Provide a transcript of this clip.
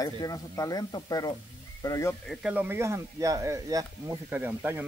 Ellos tienen su talento, pero yo, es que lo mío es ya es música de antaño.